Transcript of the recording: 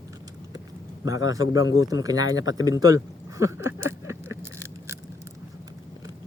Baka sobrang gutom, kinain niya pati bintol.